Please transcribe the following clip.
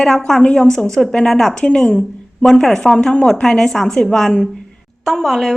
รับความนิยมสูงสุดเป็นอันดับที่ 1 บนแพลตฟอร์มทั้งหมดภายใน 30 วัน ต้องบอกเลย